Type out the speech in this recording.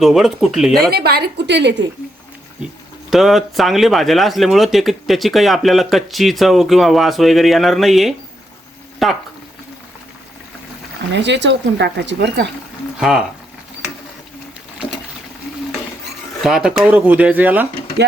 धोबडच कुठले याला. नाही नाही, बारीक कुटेले ते. तर चांगले भाज्याला असल्यामुळं ते त्याची काही आपल्याला कच्ची चव किंवा वास वगैरे येणार नाहीये. टाक. आणि याचे चौकून टाकायची बरं का. हा, तर आता कौरक होऊ द्यायचं याला.